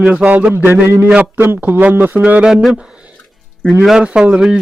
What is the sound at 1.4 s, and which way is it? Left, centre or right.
A man's voice, right.